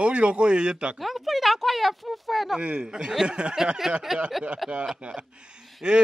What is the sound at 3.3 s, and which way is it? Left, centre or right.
Speech, right.